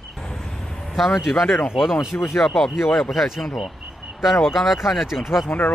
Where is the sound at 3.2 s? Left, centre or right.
Centre.